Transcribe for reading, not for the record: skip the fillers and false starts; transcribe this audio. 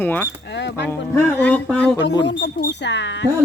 หัว เออบ้านคน ถ้าออกเป่า ตรงนู้นก็ภูสาร ถ้า